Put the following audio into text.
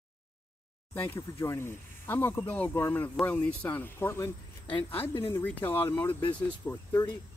Thank you for joining me. I'm Uncle Bill O'Gorman of Royal Nissan of Portland, and I've been in the retail automotive business for 30